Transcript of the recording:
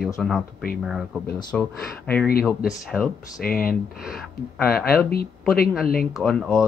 On how to pay Meralco bills. So I really hope this helps, and I'll be putting a link on all.